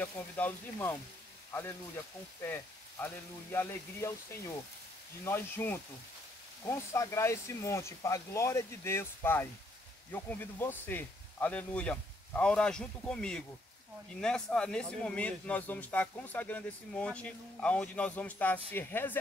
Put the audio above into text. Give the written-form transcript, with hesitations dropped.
Convidar os irmãos, aleluia, com fé, aleluia, e alegria ao Senhor, de nós juntos consagrar esse monte para a glória de Deus, Pai. E eu convido você, aleluia, a orar junto comigo. Que nesse momento nós vamos estar consagrando esse monte, aonde nós vamos estar se reservando.